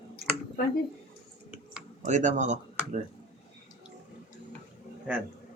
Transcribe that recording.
Pwede. Pakita mo ako. Yan.